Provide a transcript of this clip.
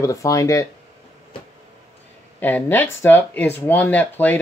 Able to find it. And next up is one that played